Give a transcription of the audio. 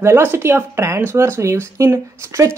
Velocity of transverse waves in stretched